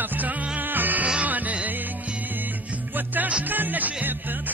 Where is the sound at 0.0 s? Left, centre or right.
Right.